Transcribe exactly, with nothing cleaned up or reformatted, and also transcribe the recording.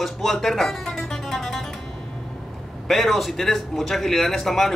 Es púa alterna. Pero si tienes mucha agilidad en esta mano.